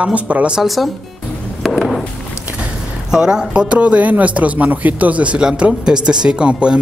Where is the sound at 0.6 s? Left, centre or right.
Centre.